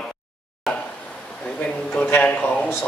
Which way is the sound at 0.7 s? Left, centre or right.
Centre.